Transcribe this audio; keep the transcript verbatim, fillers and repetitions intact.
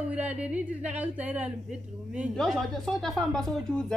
Neni ndiri ndakakutaira mubedroom menyu. Ndozvacho, so tafamba, so uchiudza.